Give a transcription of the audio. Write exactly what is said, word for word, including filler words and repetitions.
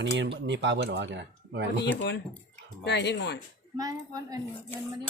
นี่นี่ปลาเบิดเหรอจ้ะบ่แม่น พอดีฝนได้เล็กหน่อย มาให้คนเอิญเอิญมาดิ